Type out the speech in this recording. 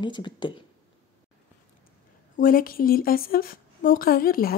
تبدل. ولكن للأسف ما وقع غير العكس.